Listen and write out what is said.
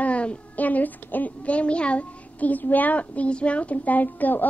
And then we have these round things that go